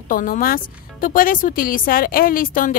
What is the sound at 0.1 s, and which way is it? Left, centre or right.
A woman's voice, left.